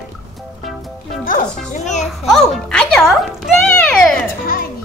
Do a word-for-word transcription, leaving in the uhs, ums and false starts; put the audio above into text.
Oh, let me Oh, I know. There.